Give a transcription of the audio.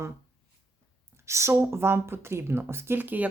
Що вам потрібно? Оскільки, як